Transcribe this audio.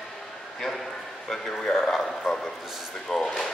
Yeah, but here we are out in public. This is the goal.